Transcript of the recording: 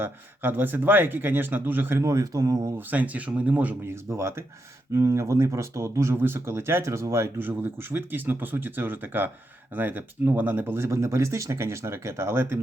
Х-22, які, звісно, дуже хренові в тому сенсі, що ми не можемо їх збивати. Вони просто дуже високо летять, розвивають дуже велику швидкість. Ну, по суті, це вже така, знаєте, ну, вона не балістична, звісно, ракета, але тим.